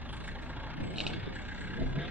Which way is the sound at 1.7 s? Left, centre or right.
Right.